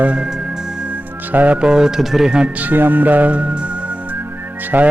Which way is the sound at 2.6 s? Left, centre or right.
Right.